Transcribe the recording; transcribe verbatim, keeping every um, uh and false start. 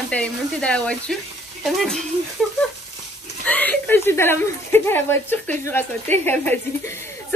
Quand elle est montée dans la voiture, elle m'a dit... Quand je suis dans la montée dans la voiture que je lui racontais, elle m'a dit...